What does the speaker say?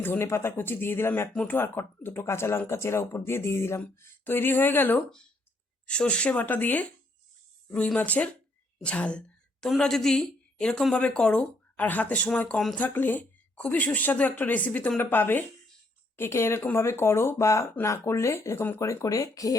ধনে পাতা কুচি দিয়ে দিলাম এক মুঠো, আর দুটো কাঁচা লঙ্কা চেরা উপর দিয়ে দিয়ে দিলাম। তৈরি হয়ে গেল সর্ষে বাটা দিয়ে রুই মাছের ঝাল। তোমরা যদি এরকমভাবে করো আর হাতে সময় কম থাকলে খুবই সুস্বাদু একটা রেসিপি তোমরা পাবে। কে কে এরকমভাবে করো বা না করলে এরকম করে করে খেয়ে।